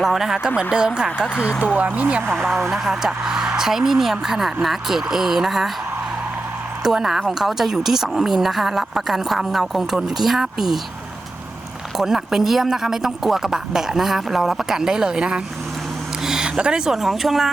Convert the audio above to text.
เรานะคะก็เหมือนเดิมค่ะ ก็คือตัวมิเนียมของเรานะคะ จะใช้มิเนียมขนาดหนาเกรด A นะคะ ตัวหนาของเขาจะอยู่ที่ 2 มิลนะคะ รับประกันความเงาคงทนอยู่ที่ 5 ปี ขนหนักเป็นเยี่ยมนะคะ ไม่ต้องกลัวกระบะแบะนะคะ เรารับประกันได้เลยนะคะ แล้วก็ในส่วนของช่วงล่าง